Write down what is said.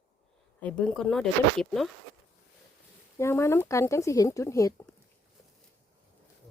ให้เบิ่งก่อนเนาะเดี๋ยวจะเก็บเนาะ ย่างมานำกันจังสิเห็นจุดเห็ด